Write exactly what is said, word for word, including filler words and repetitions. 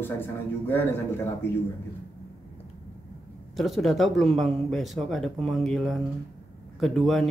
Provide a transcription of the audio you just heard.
Usaha di sana juga dan sambil terapi juga gitu. Terus sudah tahu belum, Bang, besok ada pemanggilan kedua nih?